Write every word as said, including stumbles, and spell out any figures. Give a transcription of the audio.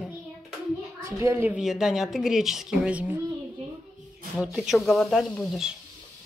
Тебе оливье. Даня, а ты греческий возьми. Ну ты что, голодать будешь?